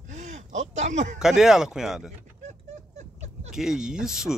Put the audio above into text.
Olha o tamanho. Cadê ela, cunhada? Que isso?